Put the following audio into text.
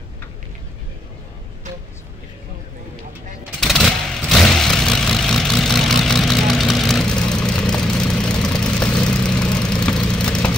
(no speech)